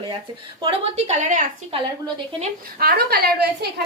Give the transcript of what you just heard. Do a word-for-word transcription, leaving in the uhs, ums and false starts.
যাচ্ছে। পরবর্তী কালারে আসছি, কালারগুলো দেখে নিন। আরো কালার রয়েছে এখানে।